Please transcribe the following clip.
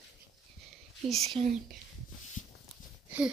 He's coming.